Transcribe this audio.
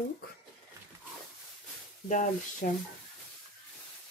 Лук. Дальше.